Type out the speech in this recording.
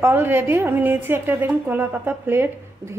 Already আমি নিয়েছি একটা দেখুন কলা পাতা প্লেট।